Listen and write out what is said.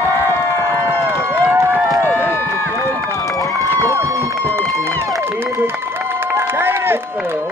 Kelly Powell, Stephanie Murphy, Candace McPhail.